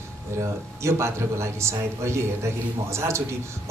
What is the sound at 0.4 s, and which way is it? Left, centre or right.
A man's voice, right.